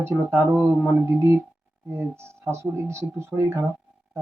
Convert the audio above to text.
ছিল, তারও মানে দিদির শাশুড়ির একটু শরীর খারাপ।